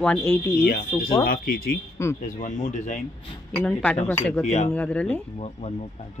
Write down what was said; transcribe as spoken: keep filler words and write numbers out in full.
One eighty Yeah, this is super. Half kg. Hmm. There's one more design. ಇನ್ನೊಂದು pattern ಕೂಡ ಸಿಗುತ್ತೆ ನಿಮ್ಗೆ ಅದರಲ್ಲಿ. One more pattern.